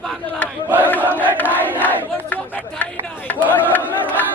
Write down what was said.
বাংলায় বৈষম্যের ঠাঁই নাই, বৈষম্যের ঠাঁই নাই।